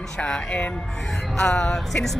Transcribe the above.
Siya. And since